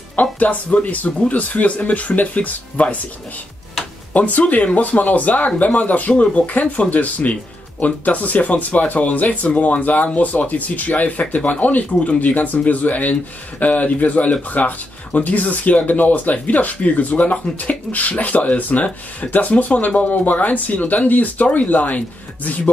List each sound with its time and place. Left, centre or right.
0.1 s speech: left
4.2 s speech: left